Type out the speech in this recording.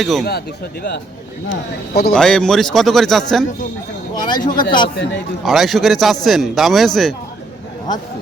ভাই, মরিচ কত করে চাচ্ছেন? 250 করে চাচ্ছেন। দাম হয়েছে?